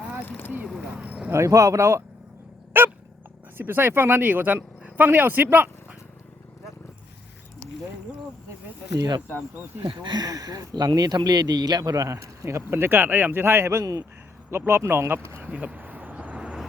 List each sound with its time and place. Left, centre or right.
0.3 s a sound: left
0.9 s a sound: centre
1.3 s speech: right
2.8 s dog: right
3.6 s speech: right
9.0 s speech: right
9.8 s speech: right
15.4 s vehicle: centre